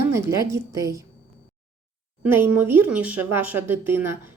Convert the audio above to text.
Для дітей. Найімовірніше, ваша дитина.